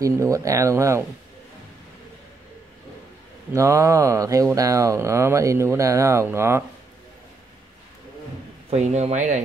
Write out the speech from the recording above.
In USA luôn thấy không? Nó theo USA không? Nó made in USA thấy không? Nó phi nó máy đây.